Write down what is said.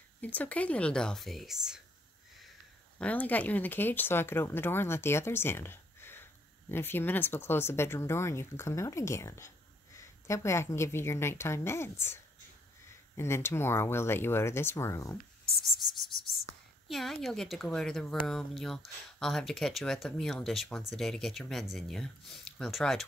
It's okay, little dollface. I only got you in the cage so I could open the door and let the others in. In a few minutes, we'll close the bedroom door and you can come out again. That way I can give you your nighttime meds. And then tomorrow we'll let you out of this room. Psst, psst, psst, psst, psst. Yeah, you'll get to go out of the room and I'll have to catch you at the meal dish once a day to get your meds in you. We'll try.